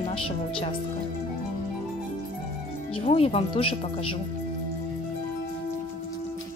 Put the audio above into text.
Нашего участка. Его я вам тоже покажу.